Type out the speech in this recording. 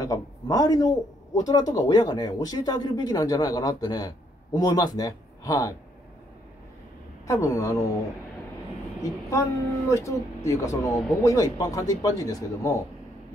なんか周りの大人とか親がね、教えてあげるべきなんじゃないかなってね、思いますね。はい。多分一般の人っていうか、僕も今完全一般人ですけども、